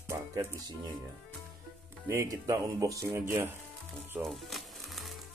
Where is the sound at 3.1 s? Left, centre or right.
Right.